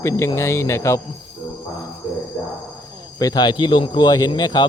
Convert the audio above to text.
เป็นยังไงนะครับ ไปถ่ายที่โรงครัวเห็นแม่ขาว